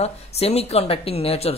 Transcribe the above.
Semi conducting nature.